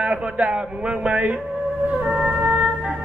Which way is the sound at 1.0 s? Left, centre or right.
Right.